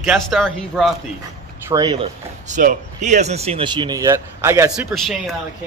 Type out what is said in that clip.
Guest star, he brought the trailer. So he hasn't seen this unit yet. I got Super Shane on the